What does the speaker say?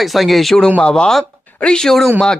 ဆိုင်ကယ် showroom မှာပါ။အဲ့ဒီ showroom မှာ